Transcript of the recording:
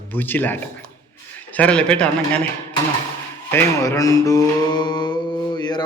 బుచ్చిలాట. సరేలే పెట్టు అన్నం. కానీ అన్నం టైం 2:20.